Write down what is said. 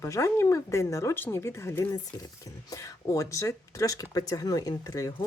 Бажаннями в день народження від Галини Свірєпкіної. Отже, трошки потягну інтригу.